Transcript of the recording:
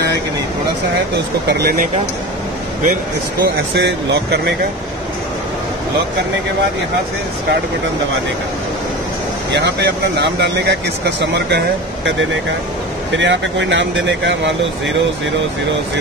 है कि नहीं, थोड़ा सा है तो उसको कर लेने का। फिर इसको ऐसे लॉक करने का। लॉक करने के बाद यहाँ से स्टार्ट बटन दबाने का। यहाँ पे अपना नाम डालने का, किस कस्टमर का है क्या देने का। फिर यहाँ पे कोई नाम देने का, मान लो 0000।